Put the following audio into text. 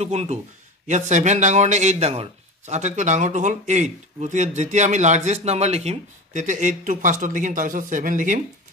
কোনটো? ইয়াত 7 ডাঙৰ নে 8 ডাঙৰ? আটাইতকৈ ডাঙৰটো হ'ল 8। গতিকে যেতিয়া আমি লাৰ্জেষ্ট নাম্বাৰ লিখিম, তেতিয়া 8টোক ফাৰ্ষ্টত লিখিম, তাৰপিছত 7 লিখিম।